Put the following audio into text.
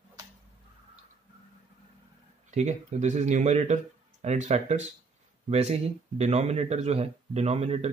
ठीक है, तो this is numerator and its factors. वैसे ही डिनोमिनेटर जो है, डिनोमिनेटर।